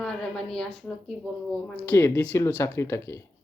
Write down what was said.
আর মানে আসলে কি বলবো, মানে কে দিছিল চাকরিটা কে?